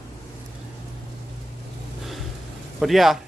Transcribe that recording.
But yeah,